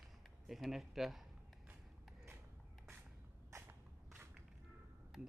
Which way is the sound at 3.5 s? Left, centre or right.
Right.